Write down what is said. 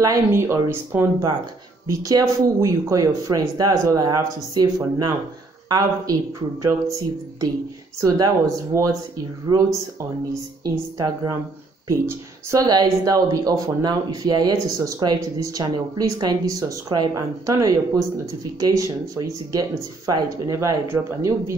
Me or respond back. Be careful who you call your friends. That's all I have to say for now. Have a productive day. So that was what he wrote on his Instagram page. So guys, that will be all for now. If you are yet to subscribe to this channel, please kindly subscribe and turn on your post notification for you to get notified whenever I drop a new video.